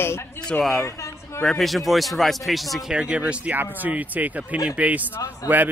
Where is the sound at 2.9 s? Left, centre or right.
Centre.